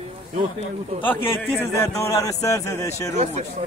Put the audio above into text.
Jó, tényleg utolsó. Taki egy 10 000 dolláros szerződésért rúg most.